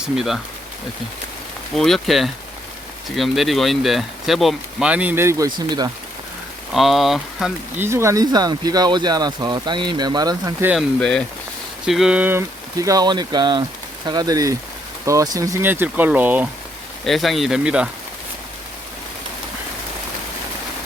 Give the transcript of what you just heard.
있습니다. 이렇게 뿌옇게 지금 내리고 있는데 제법 많이 내리고 있습니다. 한 2주간 이상 비가 오지 않아서 땅이 메마른 상태였는데 지금 비가 오니까 사과들이 더 싱싱해질 걸로 예상이 됩니다.